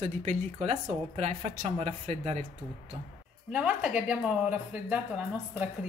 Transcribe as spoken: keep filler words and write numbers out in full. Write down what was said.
Di pellicola sopra e facciamo raffreddare il tutto. Una volta che abbiamo raffreddato la nostra crema,